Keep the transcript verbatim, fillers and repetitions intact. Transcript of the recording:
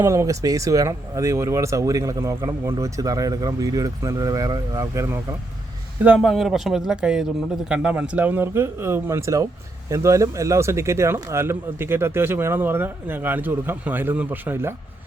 നമുക്ക് സ്പേസ് വേണം, അത് ഒരുപാട് സൗകര്യങ്ങളൊക്കെ നോക്കണം, കൊണ്ടുവച്ച് തറയെടുക്കണം, വീഡിയോ എടുക്കുന്നതിന് വേറെ ആൾക്കാരെ നോക്കണം. ഇതാകുമ്പോൾ അങ്ങനെ പ്രശ്നം വരത്തില്ല. കൈ ചെയ്തുകൊണ്ട് ഇത് കണ്ടാൽ മനസ്സിലാവുന്നവർക്ക് ഏഹ്, മനസ്സിലാവും. എന്തായാലും എല്ലാ ദിവസവും ടിക്കറ്റ് കാണും. ആയാലും ടിക്കറ്റ് അത്യാവശ്യം വേണമെന്ന് പറഞ്ഞാൽ ഞാൻ കാണിച്ചു കൊടുക്കാം, അതിലൊന്നും പ്രശ്നമില്ല.